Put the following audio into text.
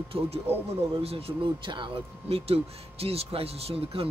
Told you over and over ever since you're a little child. Me too. Jesus Christ is soon to come.